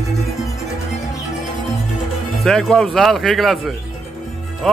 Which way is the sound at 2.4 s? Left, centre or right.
Centre.